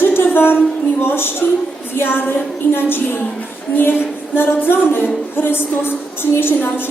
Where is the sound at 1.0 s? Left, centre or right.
Left.